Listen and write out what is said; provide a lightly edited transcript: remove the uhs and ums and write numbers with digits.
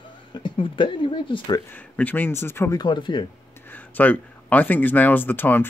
It would barely register it, which means there's probably quite a few. So I think now is the time to